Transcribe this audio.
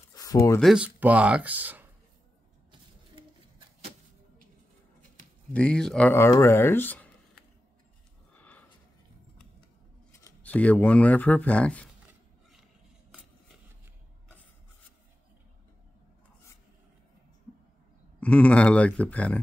For this box, these are our rares. So you get one rare per pack. I like the pattern.